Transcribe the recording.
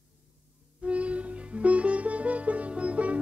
(no speech)